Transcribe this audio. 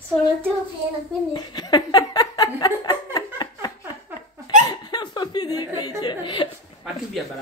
Sono un attimo piena, quindi... È un po' più difficile. Anche via.